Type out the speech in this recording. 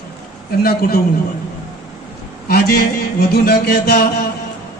એમના કુટુંબ ઉપર. આજે વધુ ન કહેતા.